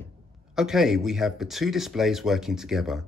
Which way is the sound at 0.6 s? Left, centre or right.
Centre.